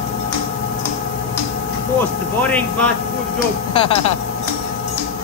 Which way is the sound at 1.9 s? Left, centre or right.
Centre.